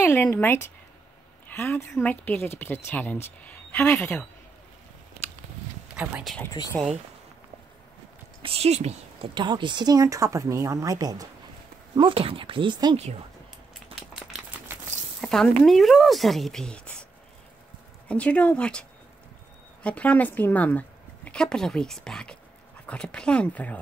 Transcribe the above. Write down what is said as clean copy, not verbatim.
Ireland there might be a little bit of challenge. However, though, I would like to say, excuse me, the dog is sitting on top of me on my bed. Move down there, please. Thank you. I found me rosary beads. And you know what? I promised me mum a couple of weeks back I've got a plan for her.